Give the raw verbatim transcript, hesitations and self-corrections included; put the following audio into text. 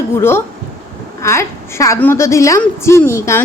গুঁড়ো আর স্বাদ মতো দিলাম চিনি, কারণ।